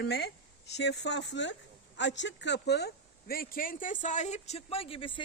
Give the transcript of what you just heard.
Şeffaflık, açık kapı ve kente sahip çıkma gibi.